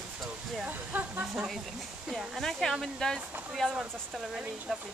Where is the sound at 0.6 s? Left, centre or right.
Right.